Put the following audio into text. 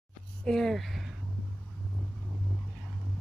Эх.